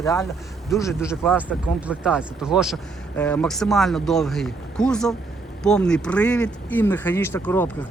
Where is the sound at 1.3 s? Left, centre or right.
Centre.